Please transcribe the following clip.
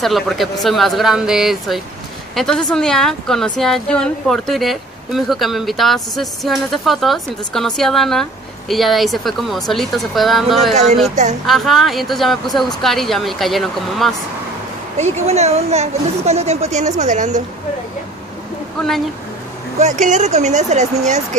Hacerlo porque pues, soy más grande, soy... Entonces un día conocí a Jun por Twitter y me dijo que me invitaba a sus sesiones de fotos, entonces conocí a Dana y ya de ahí se fue como solito, se fue dando. Una cadenita. Ajá, y entonces ya me puse a buscar y ya me cayeron como más. Oye, qué buena onda. Entonces, ¿cuánto tiempo tienes modelando? Un año. ¿Qué le recomiendas a las niñas que